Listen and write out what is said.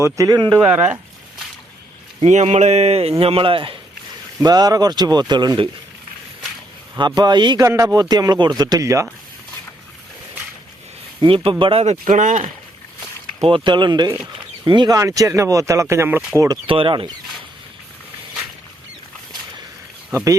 പോത്തിലുണ്ട് വേറെ. ഇനി നമ്മളെ വേറെ കുറച്ച് പോത്തുകളുണ്ട്. അപ്പോൾ ഈ കണ്ട പോത്തി നമ്മൾ കൊടുത്തിട്ടില്ല. ഇനിയിപ്പോൾ ഇവിടെ നിൽക്കണ പോത്തുകളുണ്ട്. ഇനി കാണിച്ചു തരുന്ന പോത്തുകളൊക്കെ നമ്മൾ കൊടുത്തവരാണ്. അപ്പോൾ ഈ